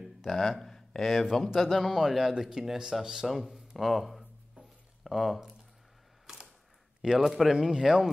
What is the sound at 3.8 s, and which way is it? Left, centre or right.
Speech, centre.